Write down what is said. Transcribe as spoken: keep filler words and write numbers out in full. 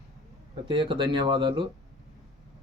ప్రత్యేక ధన్యవాదాలు.